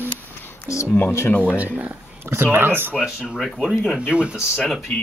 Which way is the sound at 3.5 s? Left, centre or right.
Centre.